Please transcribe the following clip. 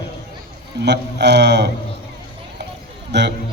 The